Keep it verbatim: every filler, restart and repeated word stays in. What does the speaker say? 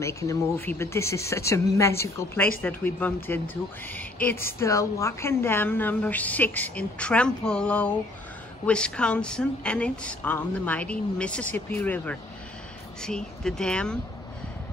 Making a movie, but this is such a magical place that we bumped into. It's the Lock and Dam number six in Trempealeau, Wisconsin, and it's on the mighty Mississippi River. See the dam?